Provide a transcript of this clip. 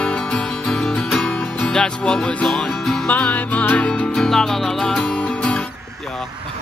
That's what was on my mind. La la la la. Yeah.